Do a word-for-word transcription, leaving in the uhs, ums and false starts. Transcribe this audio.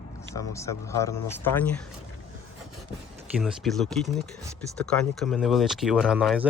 Саме все в гарному стані. Такий у нас підлокітник з підстаканниками, невеличкий органайзер.